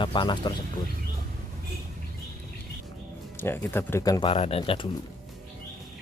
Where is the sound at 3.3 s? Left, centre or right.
Centre.